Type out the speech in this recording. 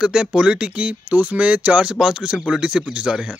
करते हैं पॉलिटी की, तो उसमें 4 से 5 क्वेश्चन पॉलिटी से पूछे जा रहे हैं।